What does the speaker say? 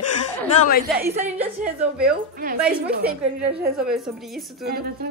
Não, mas isso a gente já se resolveu. Faz muito tempo que a gente já se resolveu sobre isso tudo.